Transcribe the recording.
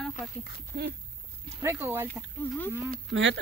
No fue aquí. Rico, Walter.